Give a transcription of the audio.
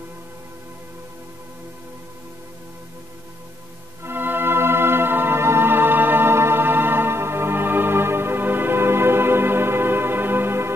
(no speech)